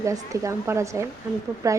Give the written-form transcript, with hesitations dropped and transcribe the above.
গাছ থেকে আম পাড়া যায়। আমি প্রায়।